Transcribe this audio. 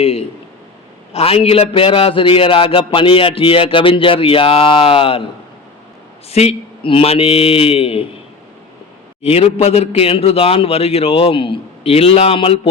ஆங்கில பேராசிரியராக பணியாற்றிய கவிஞர் யார்? சி. மணி. இருப்பதற்கு என்றுதான் வருகிறோம், இல்லாமல்.